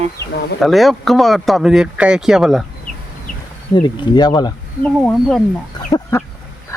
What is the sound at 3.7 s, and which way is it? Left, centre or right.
Speech, centre.